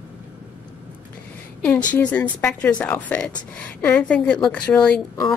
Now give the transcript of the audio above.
And she's in Spectra's outfit. And I think it looks really awesome.